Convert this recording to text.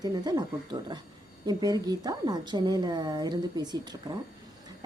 பற்றினதை நான் கொடுத்துட்றேன். என் பேர் கீதா, நான் சென்னையில் இருந்து பேசிகிட்ருக்கிறேன்.